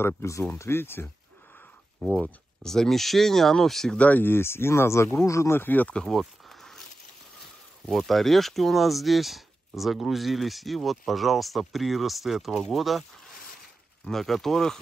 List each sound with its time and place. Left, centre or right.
0.2 s speech: left
0.6 s speech: left
2.6 s speech: centre
3.9 s speech: left
4.2 s speech: left
5.5 s speech: left
6.0 s a sound: centre
7.8 s speech: centre
14.0 s speech: centre